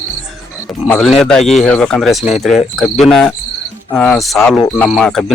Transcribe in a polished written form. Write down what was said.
ಮೊದಲನೇದಾಗಿ ಹೇಳ್ಬೇಕಂದ್ರೆ ಸ್ನೇಹಿತರೆ, ಕಬ್ಬಿನ ಸಾಲು ನಮ್ಮ ಕಬ್ಬಿನ.